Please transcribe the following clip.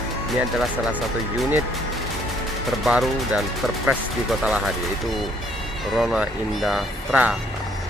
Ini adalah salah satu unit terbaru dan terpres di Kota Lahat, yaitu Rona Indah Tra.